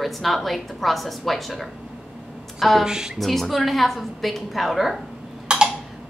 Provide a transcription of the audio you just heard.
It's not like the processed white sugar. Teaspoon and a half of baking powder.